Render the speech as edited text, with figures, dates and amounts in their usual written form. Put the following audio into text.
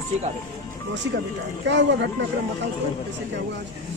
मौसी का बेटा है। क्या हुआ घटनाक्रम बताओ थोड़ा, कैसे क्या हुआ आज?